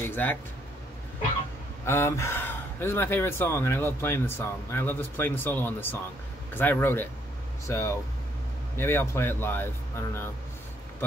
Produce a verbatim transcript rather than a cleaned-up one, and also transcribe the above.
Exact. Um, this is my favorite song, and I love playing this song. I love this playing the solo on this song, because I wrote it. So, maybe I'll play it live. I don't know.